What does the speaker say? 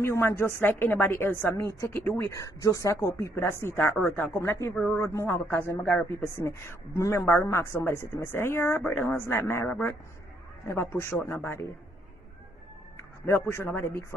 Human just like anybody else, and me take it the way just like how people that see it and earth and come. Not even road more because when my guy people see me, remember I remark somebody said to me, say, hey, Robert, I was like, my Robert, never push out nobody. Never push out nobody big for.